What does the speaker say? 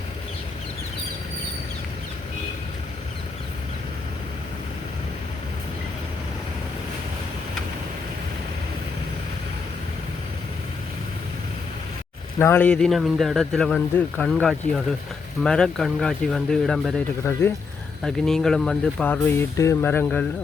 நாளைய தினம் இந்த இடத்துல வந்து கண்காட்சி, ஒரு மர கண்காட்சி வந்து இடம்பெற இருக்கிறது. அதுக்கு நீங்களும் வந்து பார்வையிட்டு மரங்கள்.